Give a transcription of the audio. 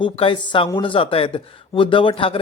खूप काही सांगून जात आहेत. उद्धव ठाकरे.